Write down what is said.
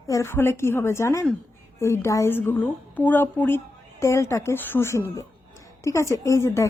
এর ফলে কি হবে জানেন, এই ডাইসগুলো পুরোপুরি তেলটাকে শুষে নেবে, ঠিক আছে। এই যে।